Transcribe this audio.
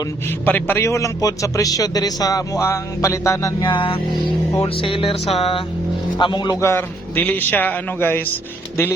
Pare-pareho lang pod sa presyo diri sa amo ang palitanan nga wholesaler sa among lugar. Dili siya ano guys, dili.